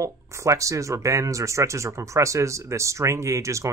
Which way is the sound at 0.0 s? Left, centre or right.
Right.